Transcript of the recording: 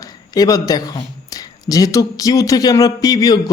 এবার দেখো, যেহেতু কিউ থেকে আমরা পি বিয়োগ